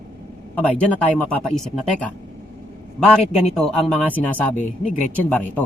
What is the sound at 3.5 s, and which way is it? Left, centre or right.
Speech, centre.